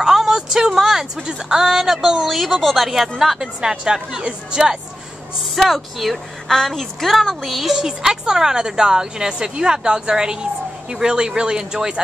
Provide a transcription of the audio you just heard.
Almost 2 months, which is unbelievable that he has not been snatched up. He is just so cute. He's good on a leash. He's excellent around other dogs, you know, so if you have dogs already, he really, really enjoys